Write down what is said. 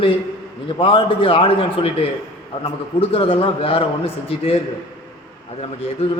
நீங்கள் பாட்டுக்கு ஆடுங்கன்னு சொல்லிட்டு அவர் நமக்கு கொடுக்குறதெல்லாம் வேறு ஒன்று செஞ்சிட்டே இருக்கிறார். அது நமக்கு எதுவுமே.